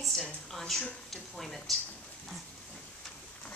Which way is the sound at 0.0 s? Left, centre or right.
Centre.